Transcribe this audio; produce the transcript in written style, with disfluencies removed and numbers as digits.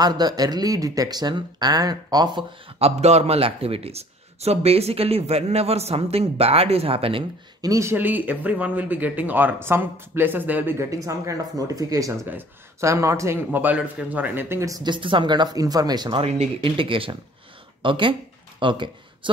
Are the early detection and of abnormal activities. So basically, whenever something bad is happening, initially everyone will be getting, or some places they will be getting some kind of notifications, guys. So I'm not saying mobile notifications or anything, it's just some kind of information or indication. Okay. So